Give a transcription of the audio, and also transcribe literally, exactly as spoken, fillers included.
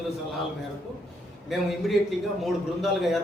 సలహాల మేరకు మేము ఇమీడియట్లీగా మూడు బృందాలుగా.